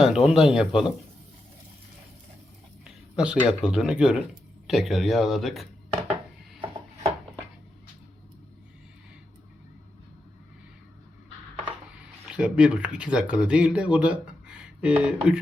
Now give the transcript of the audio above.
Tane de ondan yapalım. Nasıl yapıldığını görün. Tekrar yağladık. İşte 1,5-2 dakikada değil de o da 3.